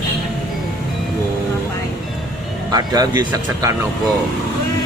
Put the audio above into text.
Oh. Padahal nggih sek-sekan apa?